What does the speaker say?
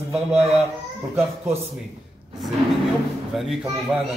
כבר לא היה כל כך קוסמי. זה בדיוק, ואני כמובן...